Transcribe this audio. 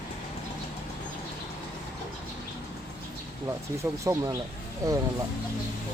ละสีส้มๆนั่นแหละ เออ นั่นแหละ